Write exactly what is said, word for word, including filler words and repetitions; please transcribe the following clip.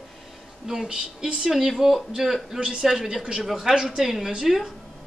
Donc ici au niveau du logiciel, je vais dire que je veux rajouter une mesure.